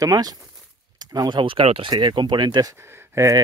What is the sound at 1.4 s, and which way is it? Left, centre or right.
Speech, right.